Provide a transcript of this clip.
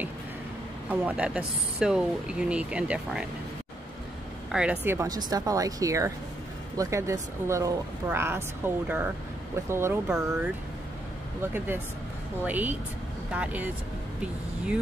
I want that. That's so unique and different. All right, I see a bunch of stuff I like here. Look at this little brass holder with a little bird. Look at this plate. That is beautiful.